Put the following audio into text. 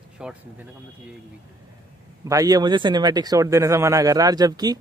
Shorts नहीं देने का मैं तुझे एक भी। भाई ये मुझे सिनेमैटिक शॉट देने से मना कर रहा है, जबकि।